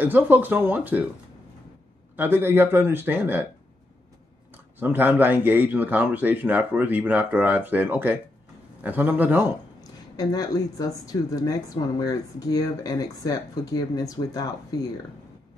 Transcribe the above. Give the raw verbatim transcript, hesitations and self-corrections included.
And some folks don't want to. I think that you have to understand that. Sometimes I engage in the conversation afterwards, even after I've said, okay, and sometimes I don't. And that leads us to the next one where it's give and accept forgiveness without fear.